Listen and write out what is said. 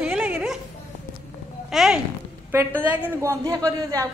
ହେଇଗଲା କିରେ? ଏଇ ପେଟ ଯା କିନ୍ତୁ ଗନ୍ଧିଆ କରିବ ଯେ ଆଉ।